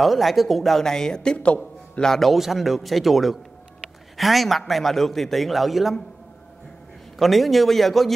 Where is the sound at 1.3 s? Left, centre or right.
Left.